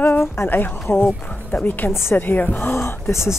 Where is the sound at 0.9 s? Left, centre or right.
Left.